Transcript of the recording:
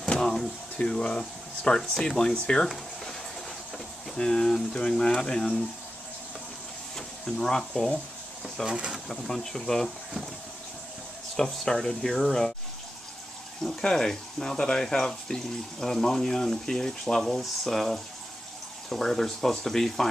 To start seedlings here, and doing that in Rockwool. So got a bunch of stuff started here. Okay, now that I have the ammonia and pH levels to where they're supposed to be.